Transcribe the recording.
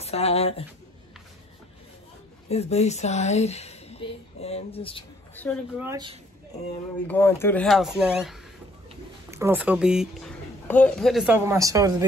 Side. This Bayside. And just show the garage. And we going through the house now. Also be put this over my shoulders.